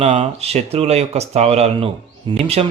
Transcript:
శత్రువుల యొక్క స్థావరాలను నిమిషం.